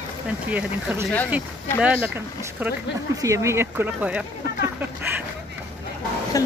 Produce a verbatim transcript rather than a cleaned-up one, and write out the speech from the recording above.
بانت لي هذه نخرج لي. لا لا كنشكرك، فيا ما ياكل أخويا.